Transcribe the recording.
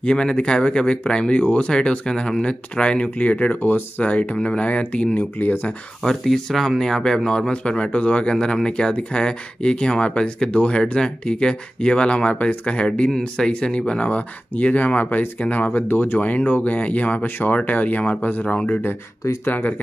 ये मैंने दिखाया हुआ है कि अब एक प्राइमरी ओसाइट है, उसके अंदर हमने try nucleated oocyte हमने बनाया है, तीन न्यूक्लियस हैं। और तीसरा हमने यहाँ पे एबनॉर्मल स्पर्मेटोजोआ के अंदर हमने क्या दिखाया है, ये कि हमारे पास इसके दो हेड्स हैं, ठीक है। ये वाला हमारे पास इसका हेड ही सही से नहीं बना हुआ, ये जो है हमारे पास इसके अंदर हमारे पास दो ज्वाइंट हो गए हैं, ये हमारे पास शॉर्ट है और ये हमारे पास राउंडेड है। तो इस तरह करके।